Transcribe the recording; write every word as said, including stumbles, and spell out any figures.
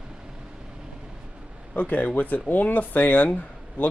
Okay, with it on the fan,